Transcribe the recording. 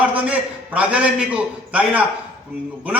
పడుతుంది. ప్రజలే మీకు తగిన గుణ.